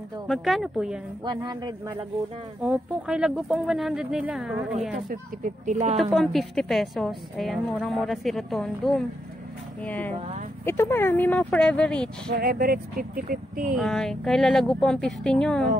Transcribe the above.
Magkano po yan? 100 Malaguna. Opo, kay Lago po ang 100 nila. Ayan. Oo, ito 50-50 lang. Ito po ang 50 pesos. Ayan, murang-mura si Rotundum. Ayan. Diba? Ito marami mga Forever Rich. Forever it's 50-50. Ay, kay Lalago po ang 50 nyo.